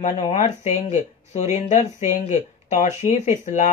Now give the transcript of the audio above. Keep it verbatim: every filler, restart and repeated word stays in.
Manohar Singh, Surinder Singh, Tauseef Islam.